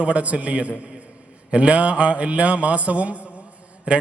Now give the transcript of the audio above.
ഇവിടെ ചൊല്ലിയത്. എല്ലാ മാസവും.